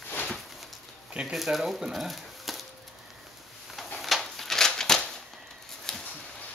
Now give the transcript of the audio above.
Can't get that open, huh?